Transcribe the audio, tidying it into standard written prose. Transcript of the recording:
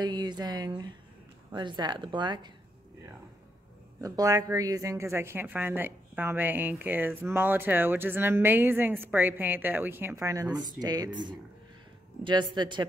Using, what is that, the black? Yeah. The black we're using, because I can't find the Bombay ink, is Molotow, which is an amazing spray paint that we can't find in the States. Just the tip.